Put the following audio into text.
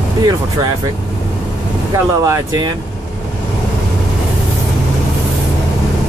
Beautiful traffic. Gotta love I-10.